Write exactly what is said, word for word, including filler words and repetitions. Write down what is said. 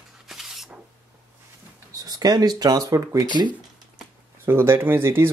So scan is transferred quickly, so that means it is